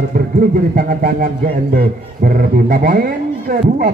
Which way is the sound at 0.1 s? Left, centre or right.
Right.